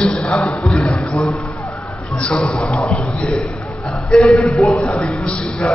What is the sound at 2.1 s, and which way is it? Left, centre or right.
A man's voice, left.